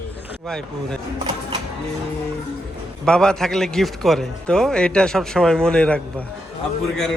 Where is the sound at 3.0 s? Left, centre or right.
Centre.